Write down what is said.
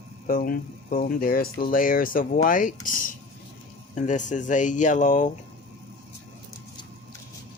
Boom, boom. There's the layers of white. And this is a yellow.